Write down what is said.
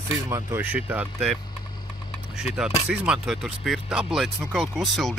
Es izmantoju šitādu, es izmantoju tur spirta tabletes, nu kaut ko uzsildīt.